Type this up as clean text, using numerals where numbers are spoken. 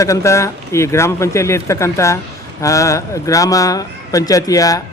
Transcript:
ಇರ್ತಕ್ಕಂಥ ಈ ಗ್ರಾಮ ಪಂಚಾಯತಿ ಇರ್ತಕ್ಕಂಥ ಗ್ರಾಮ ಪಂಚಾಯತಿಯ.